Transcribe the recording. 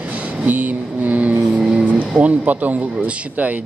И он потом, считая